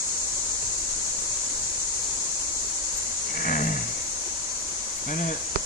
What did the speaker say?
Mene.